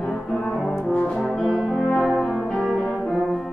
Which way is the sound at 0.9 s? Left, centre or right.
Left.